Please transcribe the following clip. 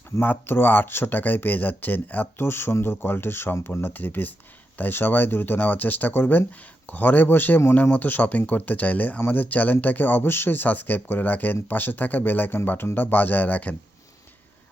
মাত্র 800 টাকায় পেয়ে যাচ্ছেন এত সুন্দর কোয়ালিটির সম্পূর্ণ থ্রি পিস। তাই সবাই দ্রুত নেওয়ার চেষ্টা করবেন। ঘরে বসে মনের মতো শপিং করতে চাইলে আমাদের চ্যানেলটাকে অবশ্যই সাবস্ক্রাইব করে রাখেন, পাশে থাকা বেল আইকন বাটনটা বাজায় রাখেন।